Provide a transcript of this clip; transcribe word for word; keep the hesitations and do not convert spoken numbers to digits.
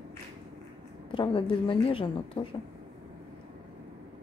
Правда, без манежа, но тоже.